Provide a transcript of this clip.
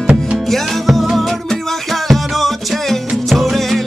Y a dormir baja la noche sobre.